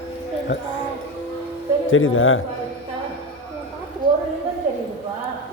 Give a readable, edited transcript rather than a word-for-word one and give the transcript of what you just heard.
தெரியுதா? ஒரு லிங்கம் தெரியுதுப்பா.